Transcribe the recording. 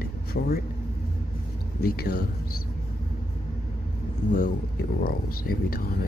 for it because, well, it rolls every time.